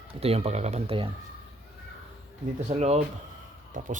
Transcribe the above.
Ito yung pagkakapantayan. Dito sa loob, tapos.